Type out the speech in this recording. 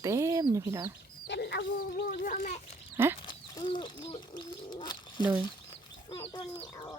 เต็มอยู่พี่น้อง กันเอาบูบูเนาะแม่ ฮะ บูบู โดย แม่ตัวนี้เอา